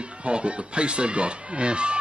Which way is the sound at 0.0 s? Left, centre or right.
Right.